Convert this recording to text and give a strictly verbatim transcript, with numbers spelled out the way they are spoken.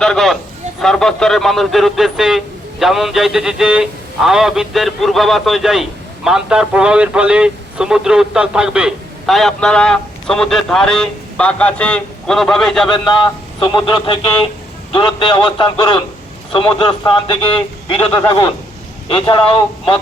সর্বস্তরের মানুষদের উদ্দেশ্যে জানানো যাইতেছে যে আবহাওয়াবিদদের পূর্বাভাস অনুযায়ী মান্থার প্রভাবের ফলে সমুদ্র উত্তাল থাকবে। তাই আপনারা সমুদ্রের ধারে বা কাছে কোনোভাবেই যাবেন না। সমুদ্র থেকে দূরত্বে অবস্থান করুন, সমুদ্র স্থান থেকে বিরত থাকুন। এছাড়াও।